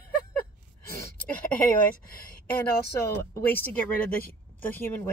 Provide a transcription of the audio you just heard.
Anyways, and also ways to get rid of the human waste.